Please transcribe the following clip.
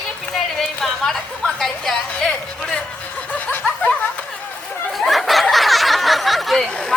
பின்னாடி வைமா, மடக்குமா கைய. ஏய் குடு. ஏய்.